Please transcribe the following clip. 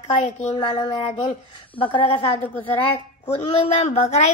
का यकीन मानो मेरा दिन बकरों के साथ गुजरा है। खुद में मैं बकरा ही।